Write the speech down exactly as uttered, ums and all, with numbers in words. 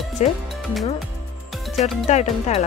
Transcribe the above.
ഒന്ന് ചെറുതായിട്ടൊന്ന് തിള.